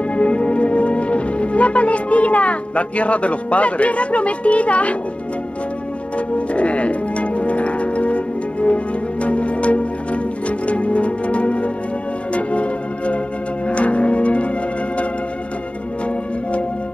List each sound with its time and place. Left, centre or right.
0.1 s music: left
6.1 s music: left